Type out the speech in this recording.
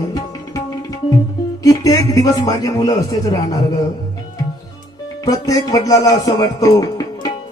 कित्येक दिवस माझे मुलं असेच राहणार ग. प्रत्येक वडिलाला असं वाटतो.